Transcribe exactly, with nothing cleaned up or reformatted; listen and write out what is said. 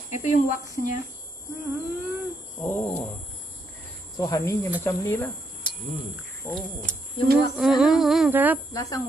Ito yung wax niya. Mm. Oh. So honey niya macam ni lah. Hmm. Oh. Yung wax, Mm, mm, mm, sarap. Lasang.